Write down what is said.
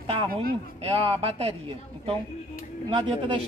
Tá ruim é a bateria. Então não adianta deixar.